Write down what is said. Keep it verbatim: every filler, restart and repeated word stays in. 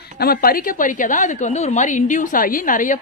நம்ம பறிக்க பறிக்க தான் அதுக்கு வந்து ஒரு மாதிரி இன்டியூஸ் ஆகி நிறைய.